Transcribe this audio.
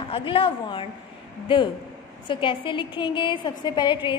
अगला वर्ण द। सो कैसे लिखेंगे? सबसे पहले ट्रेस।